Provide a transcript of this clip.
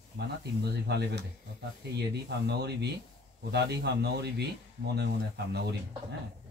Bana tinno sil palibede. Ortat heyedi pap no guribi, hodadi pap no guribi, mone mone pap no guribi, he.